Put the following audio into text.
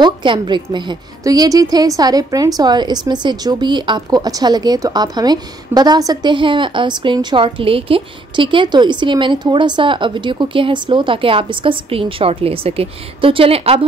वो कैम्ब्रिक में है। तो ये जी थे सारे प्रिंट्स, और इसमें से जो भी आपको अच्छा लगे तो आप हमें बता सकते हैं स्क्रीनशॉट लेके, ठीक है। तो इसलिए मैंने थोड़ा सा वीडियो को किया है स्लो ताकि आप इसका स्क्रीनशॉट ले सकें। तो चलें अब।